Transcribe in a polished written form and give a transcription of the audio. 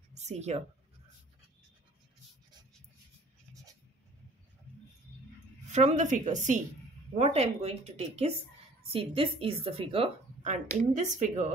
See here. From the figure, see, what I am going to take is, see, this is the figure, and in this figure,